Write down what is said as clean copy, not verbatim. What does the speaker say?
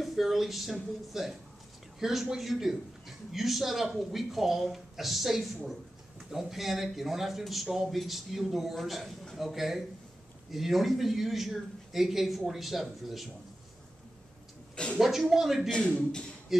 Fairly simple thing. Here's what you do. You set up what we call a safe room. Don't panic, you don't have to install big steel doors, okay? And you don't even use your AK-47 for this one. What you want to do is